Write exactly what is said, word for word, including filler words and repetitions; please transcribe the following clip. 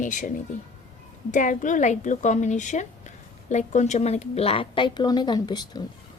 ఇది dark blue light blue combination, like కొంచెం మనకి బ్లాక్ టైప్లోనే కనిపిస్తుంది.